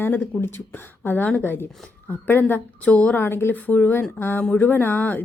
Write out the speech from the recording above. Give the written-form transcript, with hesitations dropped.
ഞാനത് കുടിച്ചു, അതാണ് കാര്യം. അപ്പോഴെന്താ, ചോറാണെങ്കിൽ മുഴുവൻ ആ.